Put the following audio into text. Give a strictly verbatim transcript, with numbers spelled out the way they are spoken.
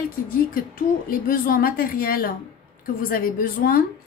Qui dit que tous les besoins matériels que vous avez besoin,